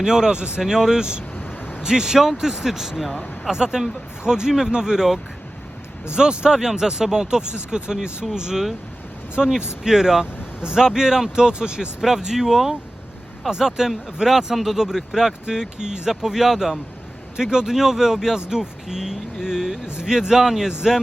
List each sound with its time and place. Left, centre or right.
0.0 s speech: centre
0.6 s speech: centre
1.4 s a sound: left
1.8 s speech: centre
6.1 s speech: centre